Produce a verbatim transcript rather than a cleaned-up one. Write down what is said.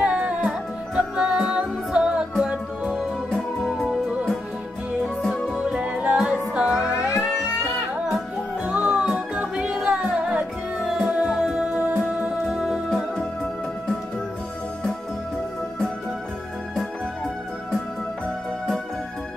Kapang sa kwa tu Yesu le la sa tu ka hui la khu.